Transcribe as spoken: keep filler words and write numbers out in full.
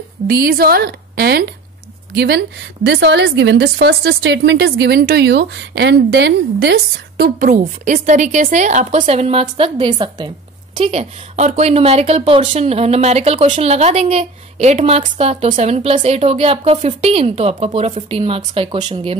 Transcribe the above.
These all and given, this all is given, this first statement is given to you and then this to prove. इस तरीके से आपको seven marks तक दे सकते हैं, ठीक है। और कोई numerical portion, numerical question लगा देंगे एट मार्क्स का, तो seven plus eight हो गया आपका फिफ्टीन, तो आपका पूरा फिफ्टीन मार्क्स का एक क्वेश्चन गेम।